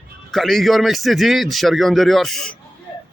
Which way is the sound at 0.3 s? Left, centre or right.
Centre.